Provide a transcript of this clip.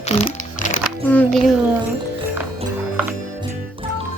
Bilmiyorum.